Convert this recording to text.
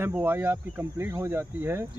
बुआई आपकी कंप्लीट हो जाती है।